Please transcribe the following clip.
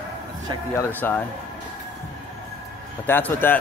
Let's check the other side. But that's what that